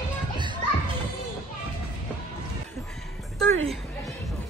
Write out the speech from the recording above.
3.